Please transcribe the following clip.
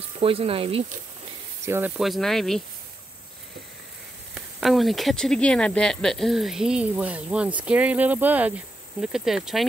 Poison ivy. See all that poison ivy? I'm going to catch it again, I bet, but he was one scary little bug. Look at the Chinese.